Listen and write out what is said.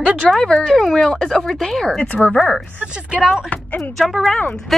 The driver steering wheel is over there. It's reversed. Let's just get out and jump around.